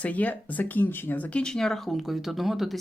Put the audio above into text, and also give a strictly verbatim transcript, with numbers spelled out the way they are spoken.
Це є закінчення, закінчення рахунку від одного до десяти.